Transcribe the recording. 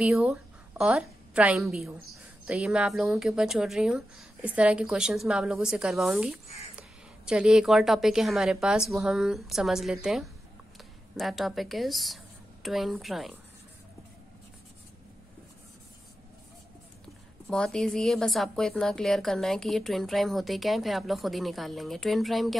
भी हो और प्राइम भी हो। तो ये मैं आप लोगों के ऊपर छोड़ रही हूँ, इस तरह के क्वेश्चंस मैं आप लोगों से करवाऊंगी। चलिए एक और टॉपिक है हमारे पास, वो हम समझ लेते हैं। That topic is twin prime. बहुत इजी है, बस आपको इतना क्लियर करना है कि ये ट्विन प्राइम होते क्या हैं, फिर आप लोग खुद ही निकाल लेंगे। ट्विन प्राइम क्या